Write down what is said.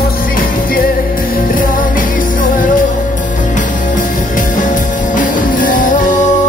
Sin tierra ni suelo.